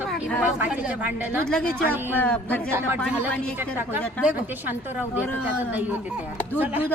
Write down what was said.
किंवा काचेच्या भांड्याला दूध लगेच आणि फट जाता, पाणी कोमट झालं की त्याच्यात एक तरफ हो जाता. टाका आणि ते शांत राहू दे, तर त्याचं दही होते तयार. दूध.